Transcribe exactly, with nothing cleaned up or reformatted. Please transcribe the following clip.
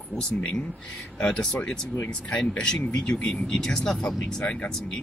Großen Mengen. Äh, das soll jetzt übrigens kein Bashing-Video gegen die Tesla-Fabrik sein, ganz im Gegenteil.